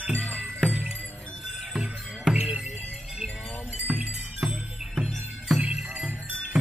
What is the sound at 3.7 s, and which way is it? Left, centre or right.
Music, right.